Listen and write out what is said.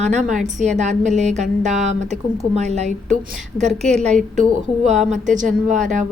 ಸ್ನಾನ ಮಾಡಿಸಿ ಅದಾದಮೇಲೆ ಗಂಧ ಮತ್ತು ಕುಂಕುಮ ಎಲ್ಲ ಇಟ್ಟು, ಗರಿಕೆ ಎಲ್ಲ ಇಟ್ಟು, ಹೂವು ಮತ್ತು ಜನ್ವಾರ.